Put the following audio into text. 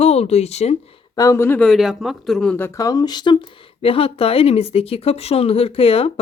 Olduğu için ben bunu böyle yapmak durumunda kalmıştım. Ve hatta elimizdeki kapüşonlu hırkaya